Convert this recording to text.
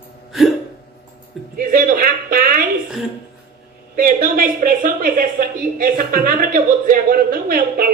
Dizendo, rapaz, perdão da expressão, mas essa palavra que eu vou dizer agora não é um palavrão.